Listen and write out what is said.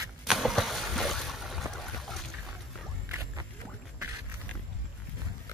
(no speech)